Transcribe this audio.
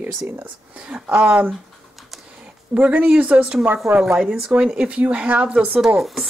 You're seeing those. We're going to use those to mark where our lighting's going. If you have those little